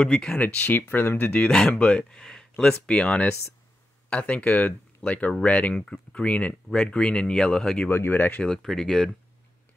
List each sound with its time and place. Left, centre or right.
0.0 s speech: left
0.8 s speech: left
1.1 s speech: left; by 2.4 s centre
2.9 s speech: centre
7.9 s speech: left
8.4 s speech: centre